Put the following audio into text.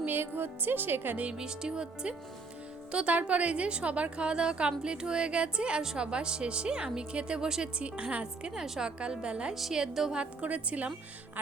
মেঘ হচ্ছে সেখানেই বৃষ্টি হচ্ছে। তো তারপরে এই যে সবার খাওয়া দাওয়া কমপ্লিট হয়ে গেছে, আর সবার শেষে আমি খেতে বসেছি। আর আজকে না সকালবেলায় সেদ্ধ ভাত করেছিলাম, আর